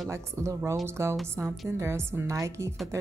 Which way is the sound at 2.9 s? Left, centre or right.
Centre.